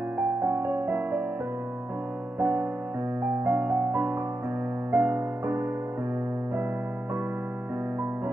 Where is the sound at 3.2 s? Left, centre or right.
Right.